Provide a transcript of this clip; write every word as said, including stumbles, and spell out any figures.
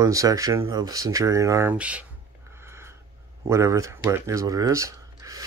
One section of Centurion Arms. Whatever, what is what it is.